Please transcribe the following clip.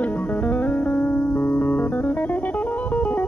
(no speech)